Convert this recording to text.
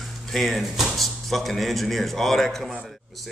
Paying fucking engineers. All that come out of that.